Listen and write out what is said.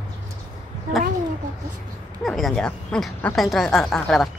No, que han llegado. Venga, vamos para adentro a grabar.